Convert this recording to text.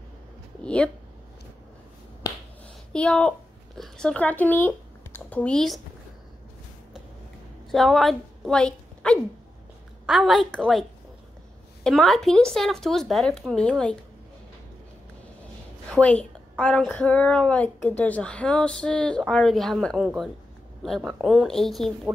Yep. Y'all subscribe to me, please. So I like, in my opinion, Standoff 2 is better for me. Like, wait, I don't care. Like, if there's a houses, I already have my own gun, like my own AK-47.